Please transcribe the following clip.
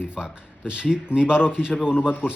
ফাক। তো শীত নিবারক হিসেবে অনুবাদ করছে।